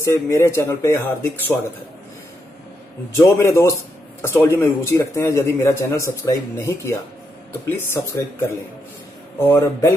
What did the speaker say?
से मेरे चैनल पे हार्दिक स्वागत है। जो मेरे दोस्त एस्ट्रोलॉजी में रुचि रखते हैं, यदि मेरा चैनल सब्सक्राइब नहीं किया तो प्लीज सब्सक्राइब कर लें और बेल।